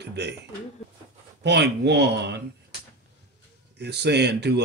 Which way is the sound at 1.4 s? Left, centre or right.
Right.